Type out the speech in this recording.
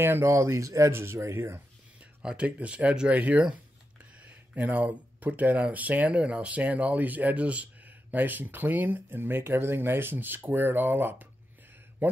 Sand all these edges right here. I'll take this edge right here and I'll put that on a sander, and I'll sand all these edges nice and clean and make everything nice and square it all up.